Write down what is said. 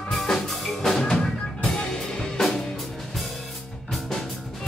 (no speech)